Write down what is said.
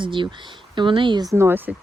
І вони її зносять.